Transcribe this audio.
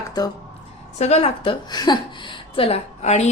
लागतं, सगळं लागतं. चला आणि.